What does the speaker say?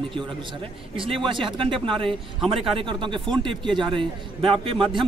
की ओर अग्रसर है। इसलिए वो ऐसे हथकंडे अपना रहे हैं, हमारे कार्यकर्ताओं के फोन टेप किए जा रहे हैं। मैं आपके माध्यम